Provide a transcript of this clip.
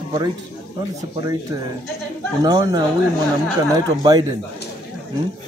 Separate, not separate. Unaona huyu mwanamke anaitwa Biden,